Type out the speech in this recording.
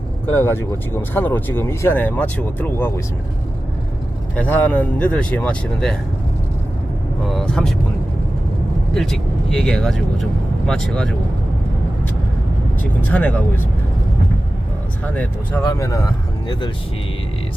그래가지고 지금 산으로 지금 이 시간에 마치고 들고 가고 있습니다. 회사는 8시에 마치는데 30분 일찍 얘기해가지고 좀 마쳐가지고 지금 산에 가고 있습니다. 산에 도착하면은 한 8시.